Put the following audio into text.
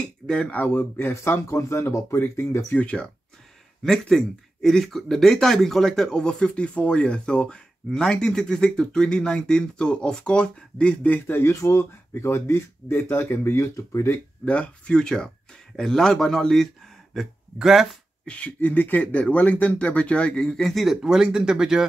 Then I will have some concern about predicting the future. Next thing, the data has been collected over 54 years. So 1966 to 2019. So of course, this data is useful because this data can be used to predict the future. And last but not least, the graph indicate that Wellington temperature, you can see that Wellington temperature.